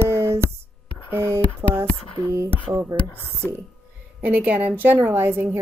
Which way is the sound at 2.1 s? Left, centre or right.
Right.